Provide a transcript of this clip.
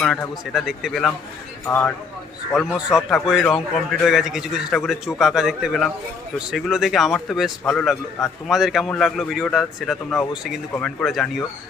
ঠাকুর, সেটা দেখতে পেলাম। আর অলমোস্ট সব ঠাকুরের রং কমপ্লিট হয়ে গেছে, কিছু কিছু ঠাকুরের চোখ আঁকা দেখতে পেলাম। তো সেগুলো দেখে আমার তো বেশ ভালো লাগলো। আর তোমাদের কেমন লাগলো ভিডিওটা সেটা তোমরা অবশ্যই কিন্তু কমেন্ট করে জানিও।